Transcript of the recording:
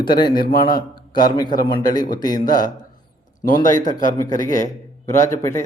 ಇತರೆ ನಿರ್ಮಾಣ ಕಾರ್ಮಿಕರ ಮಂಡಳಿ ವತಿಯಿಂದ ನೋಂದಾಯಿತ ಕಾರ್ಮಿಕರಿಗೆ ವಿರಾಜಪೇಟೆ.